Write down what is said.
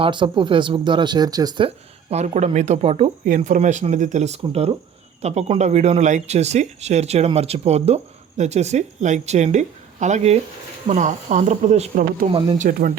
WhatsApp, Facebook ద్వారా share చేస్తే వారు కూడా మీతో పాటు ఈ ఇన్ఫర్మేషన్ అనేది తెలుసుకుంటారు. తప్పకుండా వీడియోను లైక్ చేసి షేర్ చేయడం మర్చిపోవద్దు. దయచేసి లైక్ చేయండి. అలాగే మన ఆంధ్రప్రదేశ్ ప్రభుత్వం అందించేటువంటి